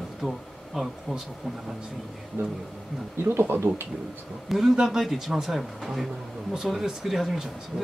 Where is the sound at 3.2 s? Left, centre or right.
Right.